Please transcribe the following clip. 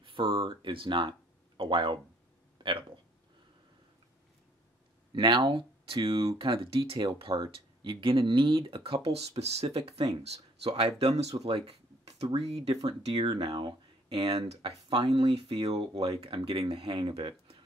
Fur is not a wild edible. Now to kind of the detail part, you're gonna need a couple specific things. So I've done this with like 3 different deer now, and I finally feel like I'm getting the hang of it.